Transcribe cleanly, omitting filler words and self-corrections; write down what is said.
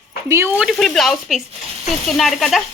Beautiful blouse piece చూస్తున్నారు కదా.